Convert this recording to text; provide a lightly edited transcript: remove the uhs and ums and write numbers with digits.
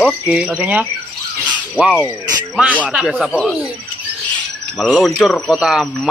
Oke. Lodenya. Wow, luar biasa bos. Meluncur kota.